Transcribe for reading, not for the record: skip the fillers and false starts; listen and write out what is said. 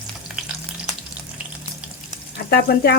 आता आपण त्या